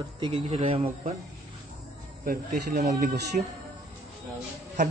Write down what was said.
Perte gid sila magpan. Perte sila magnegosyo.